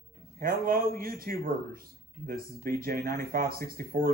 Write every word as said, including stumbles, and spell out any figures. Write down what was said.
Hello, YouTubers. This is B J ninety-five sixty-four.